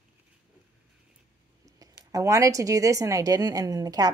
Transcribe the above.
I wanted to do this and I didn't, and then the cat